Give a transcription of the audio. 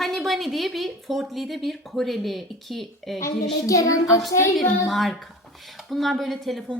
Honey Bunny diye bir Fort Lee'de bir Koreli iki girişimcinin açtığı bir marka. Bunlar böyle telefon